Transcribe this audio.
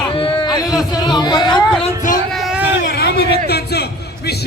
आलेल्या सर्व अंबरनाथकरांचं, सर्व रामभक्तांचं मी.